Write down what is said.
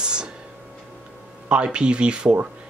IPv4.